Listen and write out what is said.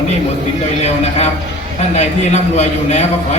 หนี้หมดสินโดยเร็วนะครับ ท่านใดที่ร่ำรวยอยู่แล้วก็ขอ